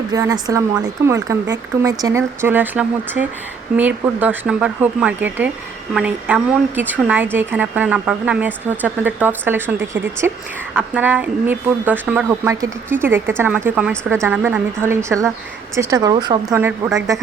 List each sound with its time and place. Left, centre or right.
0.1 s a woman's voice: centre